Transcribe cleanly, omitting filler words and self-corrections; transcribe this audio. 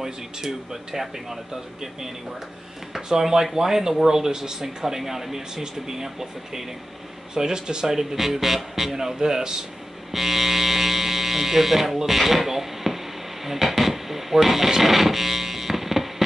Noisy tube, but tapping on it doesn't get me anywhere. So I'm like, why in the world is this thing cutting out? I mean, it seems to be amplificating. So I just decided to do the, you know, this and give that a little wiggle and work my sound.